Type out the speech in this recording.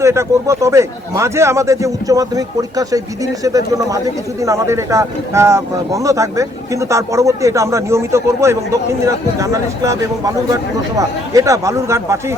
এটা করব। তবে মাঝে আমাদের যে উচ্চ মাধ্যমিক পরীক্ষা, সেই বিধিনিষেধের জন্য মাঝে কিছুদিন আমাদের এটা বন্ধ থাকবে, কিন্তু তার পরবর্তী এটা আমরা নিয়মিত করব। এবং দক্ষিণ দিনাজপুর জার্নালিস্ট ক্লাব এবং বালুরঘাট পুরসভা, এটা বালুরঘাটবাসী।